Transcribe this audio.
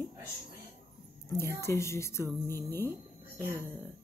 Il était juste mini.